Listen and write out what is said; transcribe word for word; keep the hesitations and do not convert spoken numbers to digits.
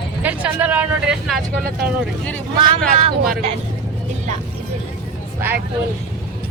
ಎಷ್ಟ್ ಚಂದ ಅದಾಳ ನೋಡ್ರಿ, ಎಷ್ಟ್ ನಾಚ್ಕೊಲತ್ತಾಳ ನೋಡ್ರಿ. ಇವ್ರಿಬ್ರು ನಮ್ ರಾಜ್ಕುಮಾರ್. ಇಲ್ಲ. Swag full.